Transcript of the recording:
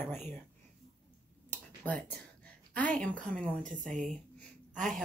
Right here. But I am coming on to say I have.